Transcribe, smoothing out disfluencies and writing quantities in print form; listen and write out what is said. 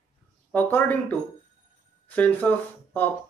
According to Census of